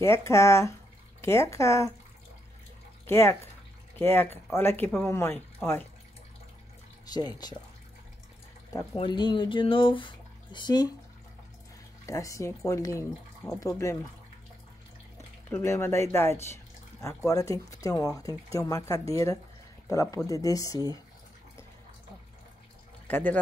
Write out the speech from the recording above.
Queca, Queca, Queca, Queca. Olha aqui pra mamãe, olha. Gente, ó. Tá com olhinho de novo, assim. Tá assim com olhinho. Olha o problema. Problema da idade. Agora tem que ter uma cadeira pra ela poder descer. A cadeira.